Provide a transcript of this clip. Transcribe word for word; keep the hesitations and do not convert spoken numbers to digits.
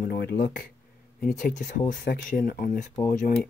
Humanoid look. Then you take this whole section on this ball joint.